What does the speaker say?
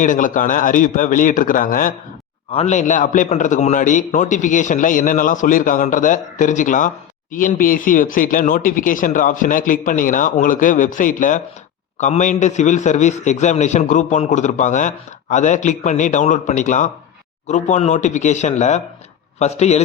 பணியிடங்களுக்கான அறிவிப்பை வெளியிட்டிருக்கிறாங்க. ஆன்லைனில் அப்ளை பண்ணுறதுக்கு முன்னாடி நோட்டிஃபிகேஷனில் என்னென்னலாம் சொல்லியிருக்காங்கன்றதை தெரிஞ்சுக்கலாம். டிஎன்பிஎஸ்சி வெப்சைட்டில் நோட்டிஃபிகேஷன்ற ஆப்ஷனை கிளிக் பண்ணிங்கன்னா உங்களுக்கு வெப்சைட்டில் Combined Civil Service Examination Group 1 கொடுத்துருப்பாங்க. அதை கிளிக் பண்ணி டவுன்லோட் பண்ணிக்கலாம். குரூப் 1 நோட்டிஃபிகேஷனில் ஃபஸ்ட்டு.